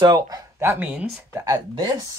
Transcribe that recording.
So that means that at this